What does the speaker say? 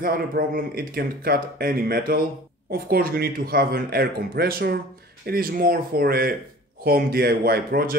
Without a problem, it can cut any metal. Of course, you need to have an air compressor. It is more for a home DIY project.